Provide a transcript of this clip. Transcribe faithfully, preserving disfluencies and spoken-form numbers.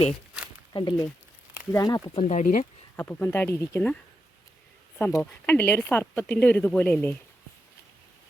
കണ്ടില്ലേ, ഇതാണ് അപ്പൂപ്പൻ താടിയുടെ അപ്പൂപ്പൻ താടി ഇരിക്കുന്ന സംഭവം. കണ്ടില്ലേ, ഒരു സർപ്പത്തിന്റെ ഒരു ഇതുപോലെയല്ലേ?